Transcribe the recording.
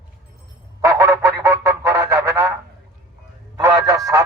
কখনো পরিবর্তন করা যাবে না। 2007।